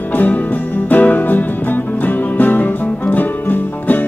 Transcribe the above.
(no speech)